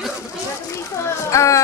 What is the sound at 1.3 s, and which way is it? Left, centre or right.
Music, left.